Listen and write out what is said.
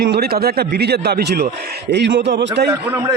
দিন ধরেই তাদের একটা ব্রিজের দাবি ছিল। এই মতো অবস্থায় এখন আমরা।